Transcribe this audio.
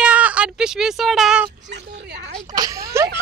आणि पिशवी सोडा.